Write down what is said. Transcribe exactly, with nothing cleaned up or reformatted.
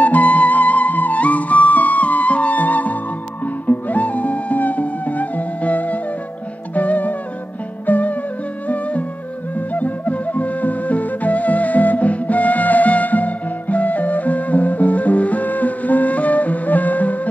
(no speech)